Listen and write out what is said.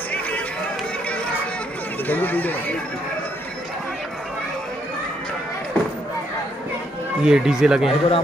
ये डीजे लगे हैं।